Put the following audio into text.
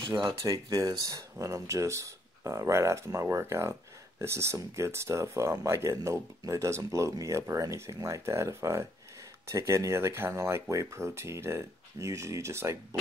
Usually I'll take this when I'm just right after my workout. This is some good stuff. I get no, it doesn't bloat me up or anything like that. If I take any other kind of like whey protein, it usually just like.